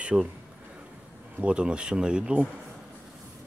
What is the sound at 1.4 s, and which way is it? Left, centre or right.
Speech, right.